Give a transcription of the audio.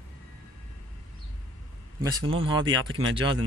بس المهم هذه يعطيك مجال.